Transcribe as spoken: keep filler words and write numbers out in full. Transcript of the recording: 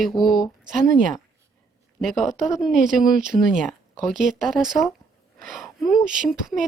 사느냐, 내가 어떤 애정을 주느냐, 거기에 따라서 뭐 신품에.